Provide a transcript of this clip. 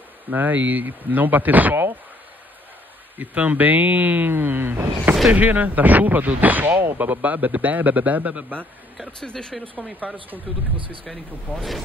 né? E não bater sol. E também proteger, né? Da chuva, do sol, bababá, bababá, bababá, bababá. Quero que vocês deixem aí nos comentários o conteúdo que vocês querem que eu poste.